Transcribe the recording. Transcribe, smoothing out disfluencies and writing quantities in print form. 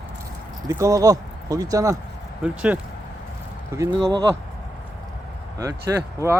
네 거 먹어. 거기 있잖아. 그렇지. 거기 있는 거 먹어. 그렇지. 우리.